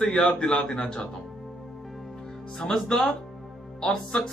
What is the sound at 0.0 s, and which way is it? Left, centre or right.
Speech, left.